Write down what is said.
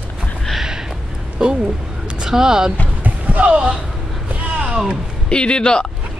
Oh, it's hard. Oh, ow. You did not.